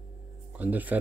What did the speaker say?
Quando il ferro